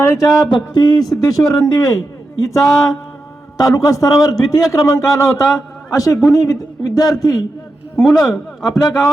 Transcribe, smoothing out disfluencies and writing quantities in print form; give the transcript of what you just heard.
शाळेच्या भक्ती सिद्धेश्वर रणदिवे हिचा तालुका स्तरावर द्वितीय क्रमांक आला होता. असे गुणी विद्यार्थी मुलं आपल्या गावात.